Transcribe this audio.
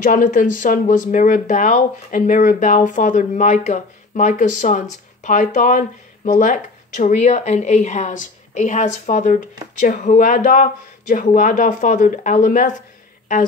Jonathan's son was Meribbaal, and Meribbaal fathered Micah. Micah's sons, Pithon, Melech, Tariah, and Ahaz. Ahaz fathered Jehoiada. Jehoiada fathered Alemeth.